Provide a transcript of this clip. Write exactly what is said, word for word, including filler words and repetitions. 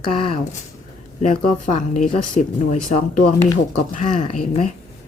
เก้า แล้วก็ฝั่งนี้ก็ สิบ หน่วย สอง ตัวมี หก กับ ห้า เห็นไหม